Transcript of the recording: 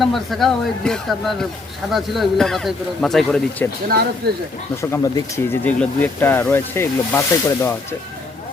Number শাখা ওই যে একটা আপনার সাদা ছিল, ওইগুলো বাছাই করে বাছাই করে দিচ্ছেন। যেন আরো ফ্রেশ হয়। দর্শক, আমরা দেখছি যে যেগুলো দুই একটা রয়েছে এগুলো বাছাই করে দেওয়া হচ্ছে।